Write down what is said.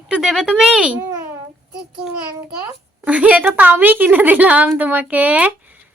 একটু দেবে তুমি? এটা তো আমি কিনে দিলাম তোমাকে।